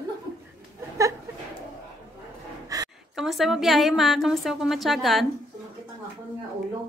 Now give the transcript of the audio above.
Kamusta mo biyahe, ma? Kamusta mo pamatyagan? Sumakit ang akon nga ulo.